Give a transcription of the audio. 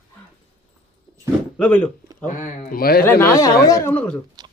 લો ભાઈ, લો આવો. મહેશ. અરે ના, આવો યાર, હમણાં કરશો.